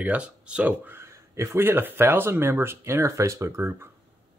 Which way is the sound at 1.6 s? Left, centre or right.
Right.